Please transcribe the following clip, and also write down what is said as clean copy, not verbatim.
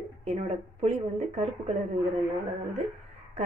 என்னோடய புளி வந்து கருப்பு கலருங்கிறதுனால வந்து.